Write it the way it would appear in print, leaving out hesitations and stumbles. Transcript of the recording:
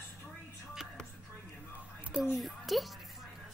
Delete this.